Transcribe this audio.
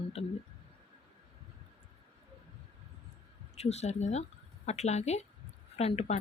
ఉంటుంది. చూసారు కదా, అట్లాగే ఫ్రంట్ పార్ట్.